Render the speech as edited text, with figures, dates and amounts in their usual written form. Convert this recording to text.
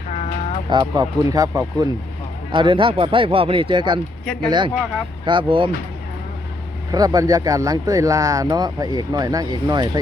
ครับ ครับขอบคุณครับขอบคุณ เอาเดินทางปลอดภัยพ่อวันนี้เจอกัน เช่นกัน มื้อแลง ครับพ่อครับ ครับผม ครับบรรยากาศหลังเต้ยลาเนาะพระเอกน้อยนางเอกน้อยพระ